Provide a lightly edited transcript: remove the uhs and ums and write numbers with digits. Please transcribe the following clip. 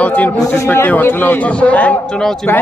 चुनाव चिन्ह पूछ, इस पे क्या हुआ? चुनाव चिन्ह, चुनाव चिन्ह।